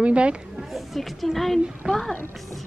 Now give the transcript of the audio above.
Bag? 69 bucks.